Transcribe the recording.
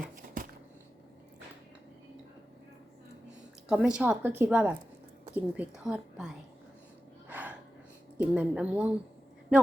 ก็ไม่ชอบก็คิดว่าแบบกินพริกทอดไป กินมันมะม่วง